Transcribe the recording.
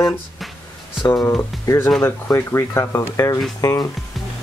So here's another quick recap of everything.